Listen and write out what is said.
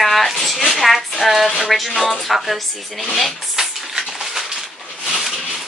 Got 2 packs of original taco seasoning mix.